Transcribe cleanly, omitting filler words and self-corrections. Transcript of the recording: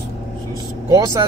sus cosas.